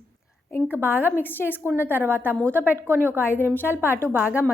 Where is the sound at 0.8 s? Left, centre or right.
Left.